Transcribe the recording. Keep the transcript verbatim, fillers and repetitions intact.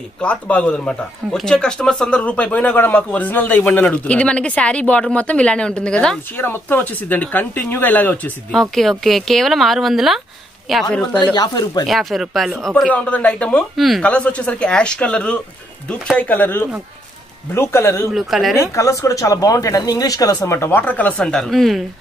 Cloth బాగోదు అనమాట. వచ్చే కస్టమర్స్ అందరూ రూపాయి పోయినా కూడా మాకు ఒరిజినల్ దా ఇవ్వండి అని అడుగుతున్నారు. ఇది మనకి శారీ బార్డర్ మొత్తం ఇలానే ఉంటుంది కదా? చీర మొత్తం వచ్చేసిద్దండి, కంటిన్యూగా ఇలాగే వచ్చేసిద్ది. ఓకే ఓకే కేవలం ఆరు వందల యాభై రూపాయలు. యాభై రూపాయలు. యాభై రూపాయలు. సూపర్ గా ఉంటుందండి ఐటమ్. కలర్స్ వచ్చేసరికి ash colour, దూప్షాయి colour, blue colour, Blue colour. Colours కూడా చాలా బాగుంటాయి. అన్ని ఇంగ్లీష్ కలర్స్ అన్నమాట, వాటర్ కలర్స్ అంటారు.